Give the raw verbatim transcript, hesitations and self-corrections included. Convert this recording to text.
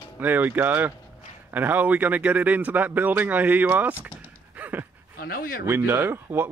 There we go. And how are we gonna get it into that building, I hear you ask? Oh, now we gotta redo it. Window. What?